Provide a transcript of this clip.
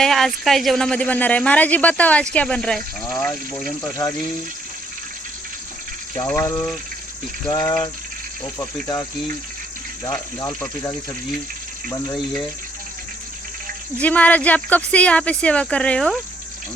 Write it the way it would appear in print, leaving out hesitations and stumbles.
आज काय जेवणामध्ये बनणार आहे? महाराज जी, बताओ, आज क्या बन रहा है? आज भोजन प्रसादी, चावल, टिक्कड़ और पपीता की दाल, पपीता की सब्जी बन रही है। जी महाराज जी, आप कब से यहाँ पे सेवा कर रहे हो? हम।